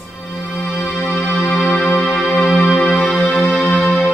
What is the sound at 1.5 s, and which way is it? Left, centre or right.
Music, centre.